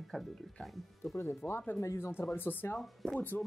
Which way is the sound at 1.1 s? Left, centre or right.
Left.